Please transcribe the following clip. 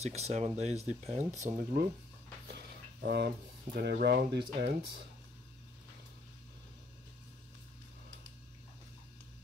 6-7 days, depends on the glue. Then I round these ends.